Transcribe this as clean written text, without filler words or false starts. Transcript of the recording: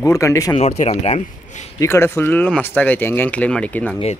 ಗೂಡ್ condition ನೋಡ್ತೀರಂದ್ರೆ ಈ ಕಡೆ full ಮಸ್ತಾಗೈತೆ, ಹೆಂಗೆ ಹೆಂಗೆ ಕ್ಲೀನ್ ಮಾಡಿಕ್ಕಿದ್ದು ಹಂಗೆ ಐತೆ.